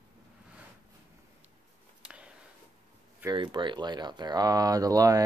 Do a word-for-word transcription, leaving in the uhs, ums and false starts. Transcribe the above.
Very bright light out there. Ah, the light.